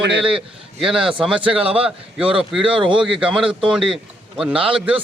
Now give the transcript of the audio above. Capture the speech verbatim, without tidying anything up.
ಓಣಿಯಲ್ಲಿ ಏನು ಸಮಸ್ಯೆಗಳವ, ಇವರು P D ಅವ್ರು ಹೋಗಿ ಗಮನಕ್ಕೆ ತೊಗೊಂಡು ಒಂದು ನಾಲ್ಕು ದಿವಸ.